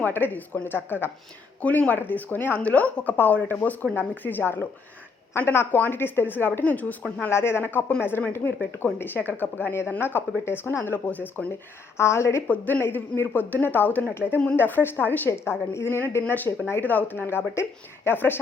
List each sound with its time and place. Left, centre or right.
0.0 s speech: left
7.2 s speech: left
12.5 s speech: centre